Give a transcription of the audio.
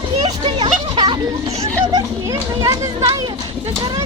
Смішно, я реально. Це так смішно, я не знаю. Це коротше.